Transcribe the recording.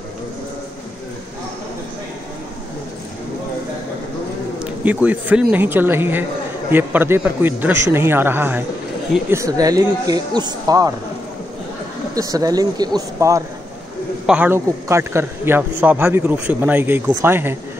ये कोई फिल्म नहीं चल रही है, ये पर्दे पर कोई दृश्य नहीं आ रहा है। ये इस रेलिंग के उस पार, इस रेलिंग के उस पार पहाड़ों को काटकर या स्वाभाविक रूप से बनाई गई गुफाएं हैं।